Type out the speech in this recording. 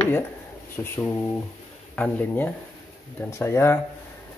Ya, susu Anlene-nya, dan saya